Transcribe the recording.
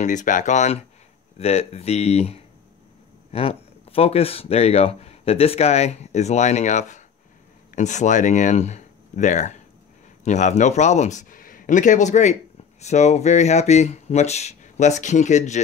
These back on, that the focus, there you go, that this guy is lining up and sliding in there. You'll have no problems. And the cable's great. So very happy, much less kinkage.